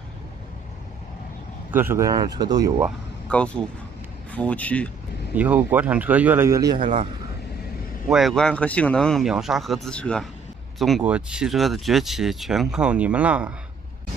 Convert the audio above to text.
各式各样的车都有啊。高速服务区，以后国产车越来越厉害了，外观和性能秒杀合资车，中国汽车的崛起全靠你们啦！